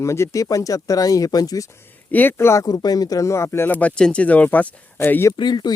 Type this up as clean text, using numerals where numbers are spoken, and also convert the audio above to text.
म्हणजे ते 75 आणि हे 25, 1 लाख रुपये मित्रांनो आपल्याला बच्च्यांचे जवळपास एप्रिल टू.